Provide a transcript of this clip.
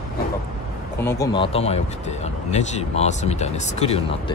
なんかこのゴム頭良くて、ネジ回すみたいにスクリューになって。